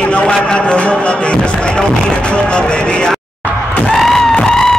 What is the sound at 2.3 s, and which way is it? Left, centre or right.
Speech, left.